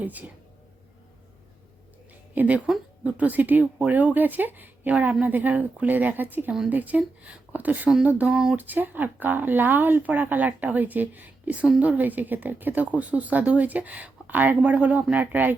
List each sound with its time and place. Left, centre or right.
0.0 s a woman's voice: right
2.3 s a woman's voice: right